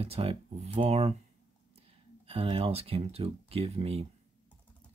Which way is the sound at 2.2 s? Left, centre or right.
Right.